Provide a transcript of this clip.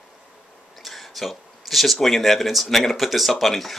So it's just going into evidence, and I'm going to put this up on